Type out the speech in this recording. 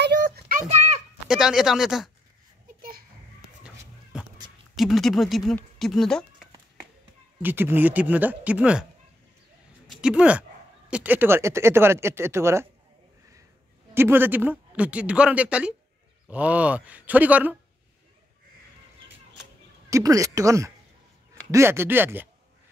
यता आउनु, यता आउनु, यता। टिप्नु टिप्नु टिप्नु टिप्नु त, यो टिप्नु, यो टिप्नु त, टिप्नु न, टिप्नु न, यस्तो यस्तो गर, यस्तो यस्तो गर, यस्तो यस्तो गर, टिप्नु त, टिप्नु, गरौँ त एकतालि। हो छोरी गर्नु, टिप्नु न, यस्तो गर्नु न, दुई हातले, दुई हातले।